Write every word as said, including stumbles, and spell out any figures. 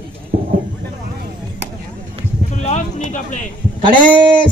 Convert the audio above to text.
Last minute of play. கடைசி.